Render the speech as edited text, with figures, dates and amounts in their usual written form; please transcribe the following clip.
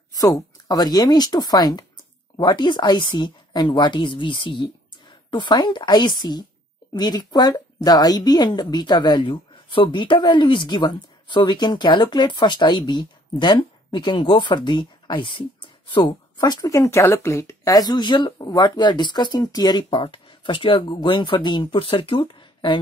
So our aim is to find what is IC and what is VCE. To find IC, we require the IB and beta value. So beta value is given, so we can calculate first IB, then we can go for the IC. So first we can calculate, as usual, what we are discussed in theory part. First we are going for the input circuit and